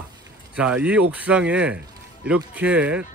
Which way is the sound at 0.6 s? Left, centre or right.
Centre.